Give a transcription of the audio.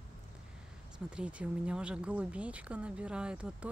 Смотрите, у меня уже голубичка набирает. Вот.